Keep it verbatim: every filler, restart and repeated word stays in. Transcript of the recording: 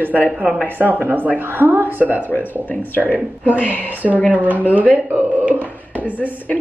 That I put on myself, and I was like, huh? So that's where this whole thing started. Okay, so we're gonna remove it. Oh, is this